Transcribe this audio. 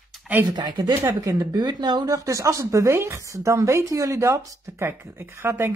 Even kijken, dit heb ik in de buurt nodig. Dus als het beweegt, dan weten jullie dat. Kijk, ik ga denk